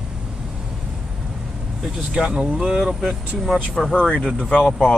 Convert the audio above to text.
They just got in a little bit too much of a hurry to develop all